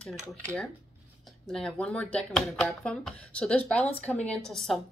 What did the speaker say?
I'm gonna go here. Then I have one more deck I'm gonna grab from. So there's balance coming into something.